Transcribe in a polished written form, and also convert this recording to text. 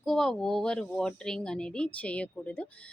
Over watering అనేది చేయకూడదు.